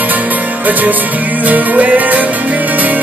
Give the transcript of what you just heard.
Just you and me.